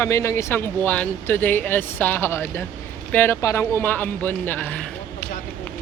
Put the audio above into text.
Kami ng isang buwan. Today is sahod. Pero parang umaambon na.